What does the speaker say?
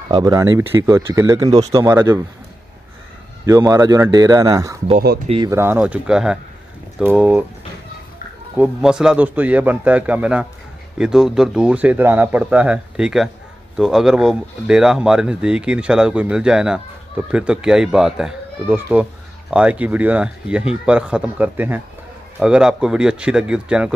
अब रानी भी ठीक हो चुकी है। लेकिन दोस्तों हमारा जो ना डेरा है ना बहुत ही वीरान हो चुका है। तो कोई मसला दोस्तों ये बनता है कि हमें ना इधर उधर दूर से इधर आना पड़ता है, ठीक है। तो अगर वो डेरा हमारे नज़दीक ही इंशाल्लाह कोई मिल जाए ना तो फिर तो क्या ही बात है। तो दोस्तों आज की वीडियो ना यहीं पर ख़त्म करते हैं। अगर आपको वीडियो अच्छी लगी तो चैनल को।